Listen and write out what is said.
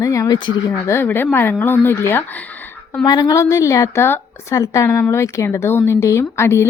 ഞാൻ വെച്ചിരിക്കുന്നത്. ഇവിടെ മരങ്ങളൊന്നുമില്ല. മരങ്ങളൊന്നും ഇല്ലാത്ത സ്ഥലത്താണ് നമ്മൾ വെക്കേണ്ടത്. ഒന്നിന്റെയും അടിയിൽ.